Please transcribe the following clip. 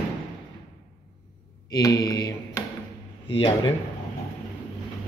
Y abre.